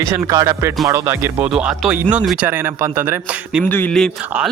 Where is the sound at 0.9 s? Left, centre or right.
Right.